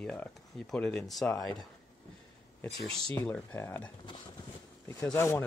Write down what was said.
You put it inside. It's your sealer pad. Because I want